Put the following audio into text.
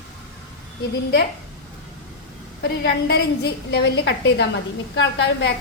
ഇതിന്റെ ഒരു 2.5 ഇഞ്ച് ലെവലിൽ കട്ട് ചെയ്താൽ മതി. മിക്ക ആൾക്കാരും ബാക്ക്.